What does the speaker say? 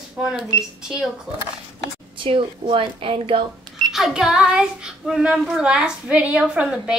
One of these teal clothes. 2, 1, and go. Hi guys, remember last video from the